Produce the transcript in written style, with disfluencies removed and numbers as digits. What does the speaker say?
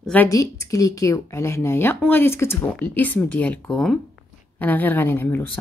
غادي تكليكيو على هنايا وغادي تكتبوا الاسم ديالكم. أنا غير غادي نعملو.